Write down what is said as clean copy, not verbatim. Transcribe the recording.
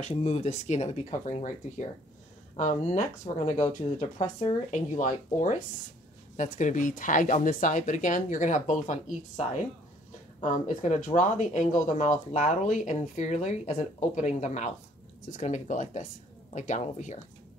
Actually move the skin that would be covering right through here. Next, we're going to go to the depressor anguli oris. That's going to be tagged on this side, but again, you're going to have both on each side. It's going to draw the angle of the mouth laterally and inferiorly as in opening the mouth. So it's going to make it go like this, like down over here.